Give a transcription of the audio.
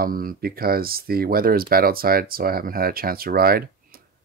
because the weather is bad outside, so I haven't had a chance to ride.